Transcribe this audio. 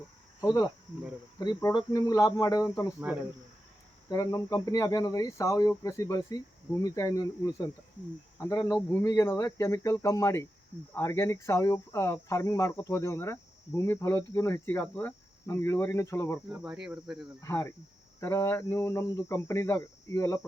ಹೌದಲ್ಲ? ಬರೋಬರ್. ಸರ್, ಈ ಪ್ರಾಡಕ್ಟ್ ನಿಮ್ಗೆ ಲಾಭ ಮಾಡ್ಯದ ಅಂತ ಅನಿಸ್ತದೆ? ಮಾಡ್ಯದ್ರಿ. ಸರ್, ನಮ್ಮ ಕಂಪ್ನಿ ಅಭಿಯಾನ ಅದ ರೀ, ಸಾವಯವ ಕೃಷಿ ಬಳಸಿ ಭೂಮಿ ತಾಯಿನ ಉಳಿಸಂತ. ಅಂದ್ರೆ ನಾವು ಭೂಮಿಗೆ ಏನದ ಕೆಮಿಕಲ್ ಕಮ್ಮಿ ಮಾಡಿ ಆರ್ಗ್ಯಾನಿಕ್ ಸಾವಯವ ಫಾರ್ಮಿಂಗ್ ಮಾಡ್ಕೊತ ಹೋದೆವು ಅಂದ್ರೆ ಭೂಮಿ ಫಲವತ್ತತೆನೂ ಹೆಚ್ಚಿಗೆ ಆಗ್ತದೆ, ನಮ್ಗೆ ಇಳುವರಿನೂ ಚಲೋ ಬರ್ತದೆ. ಭಾರಿ ಬರ್ತದೆ ಇದೆಲ್ಲ. ಹಾಂ ರೀ. ಥರ ನೀವು ನಮ್ಮದು ಕಂಪ್ನಿದಾಗ ಇವೆಲ್ಲ.